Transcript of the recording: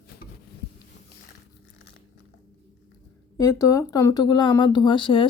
এই তো টমেটোগুলো আমার ধোয়া শেষ।